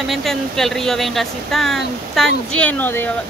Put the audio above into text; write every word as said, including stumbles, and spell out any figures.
Que el río venga así tan, tan lleno de,